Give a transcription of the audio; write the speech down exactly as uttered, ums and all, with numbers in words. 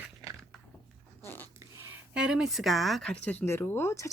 헤르메스가 가르쳐준 대로.